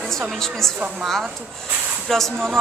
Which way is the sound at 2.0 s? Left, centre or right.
Centre.